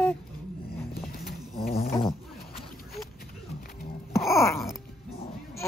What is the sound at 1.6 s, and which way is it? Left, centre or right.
Insect, left.